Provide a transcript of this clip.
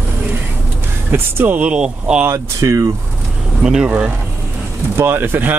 It's still a little odd to maneuver, but if it has